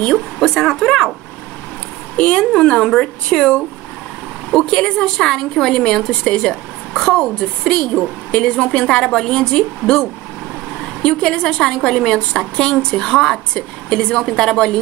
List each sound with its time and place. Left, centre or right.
0.4 s a woman's voice: centre
2.1 s a woman's voice: centre